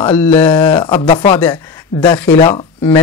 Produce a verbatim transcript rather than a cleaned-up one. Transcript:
الضفادع داخل.